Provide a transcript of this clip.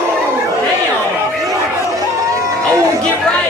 Damn. Oh, get right.